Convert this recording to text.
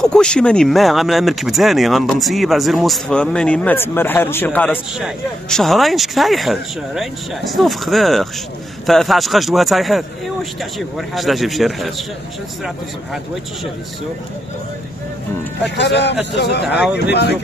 Kulci mani ma, am rkebdani, am Benṭiyeb, Ɛziz Muṣṭfa, mani ma, tsemma rḥar neccin neqqar-as. Cehrayn cek tayḥed. Cehrayn. Snufeq daxec. Teɛceq-ac-d waha tayḥed? Iwa, c teɛjib rḥal. C teɛjib ci rḥal. Sselɛa taṣebḥant, wa tcica di ssuq. Ad tɛawed di ssuq.